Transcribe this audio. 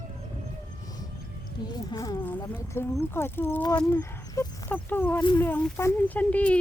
ตี 5 แล้วไม่ถึงก็ชวนคิดทบทวนเรื่องฝันฉันดี